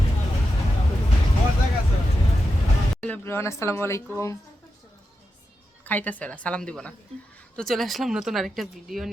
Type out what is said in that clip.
Hello ব্রন, আসসালামু আলাইকুম। খাইতেছে না, সালাম দিব না। তো চলে আসলাম নতুন আরেকটা ভিডিও।